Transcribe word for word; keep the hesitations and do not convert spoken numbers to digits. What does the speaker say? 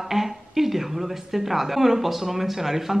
È Il Diavolo Veste Prada. Come non posso non menzionare il fantastico